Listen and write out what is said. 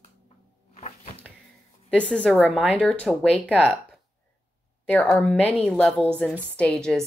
This is a reminder to wake up. There are many levels and stages.